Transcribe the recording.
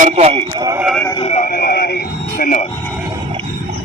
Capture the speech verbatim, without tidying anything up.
आहे. धन्यवाद.